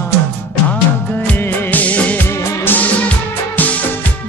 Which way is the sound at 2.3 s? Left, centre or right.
Left.